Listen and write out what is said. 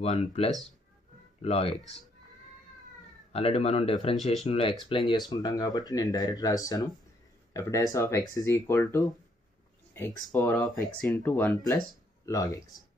1 plus log x. Already మనం డిఫరెన్షియేషన్లో explain చేసుకుంటాం కాబట్టి నేను డైరెక్ట్ రాస్తాను. F dash of x is equal to x power of x into 1 plus log x.